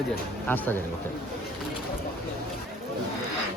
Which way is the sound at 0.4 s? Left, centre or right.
Centre.